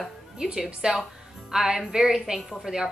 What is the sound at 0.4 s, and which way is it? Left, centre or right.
A woman's voice, centre.